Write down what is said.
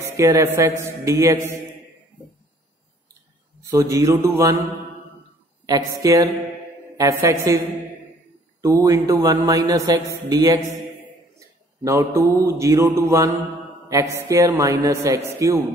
Square fx dx. So 0 to 1 x square fx is 2 into 1 minus x dx. Now 2 0 to 1 x square minus x cube.